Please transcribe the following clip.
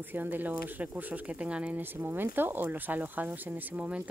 Función de los recursos que tengan en ese momento o los alojados en ese momento.